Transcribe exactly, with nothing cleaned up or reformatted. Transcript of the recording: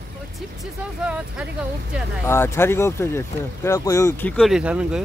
집 취소서 자리가 없잖아요. 아, 자리가 없어졌어요. 그래갖고 여기 길거리에 사는 거예요?